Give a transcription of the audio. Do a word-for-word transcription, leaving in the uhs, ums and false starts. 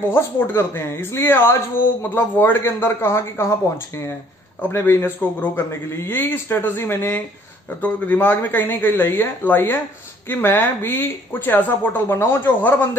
बहुत सपोर्ट करते हैं, इसलिए आज वो मतलब वर्ल्ड के अंदर कहाँ की कहाँ पहुंच गए हैं अपने बिजनेस को ग्रो करने के लिए। यही स्ट्रेटजी मैंने तो दिमाग में कहीं ना कहीं लाई है लाई है कि मैं भी कुछ ऐसा पोर्टल बनाऊं जो हर बंदे।